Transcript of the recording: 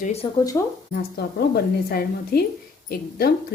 જોઈ શકો છો, નાસ્તો આપણો બંને સાઈડમાંથી એકદમ.